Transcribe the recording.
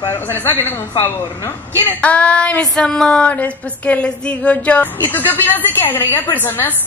O sea, le estaba pidiendo como un favor, ¿no? ¿Quién es? Ay, mis amores, pues qué les digo yo. ¿Y tú qué opinas de que agregue a personas?